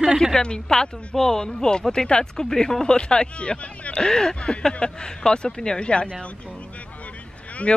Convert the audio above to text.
Aqui pra mim, pato, vou ou não vou? Vou tentar descobrir, vou botar aqui, ó. Qual a sua opinião, Jaque? Não, pô. Minha